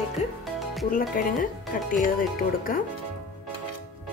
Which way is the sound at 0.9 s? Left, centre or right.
Centre.